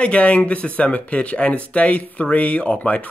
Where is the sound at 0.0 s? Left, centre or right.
Left.